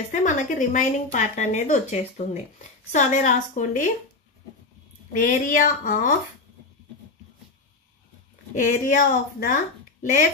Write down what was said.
చేస్తే మనకి remaining part అనేది వచ్చేస్తుంది. సో అదే రాసుకోండి, area of the left.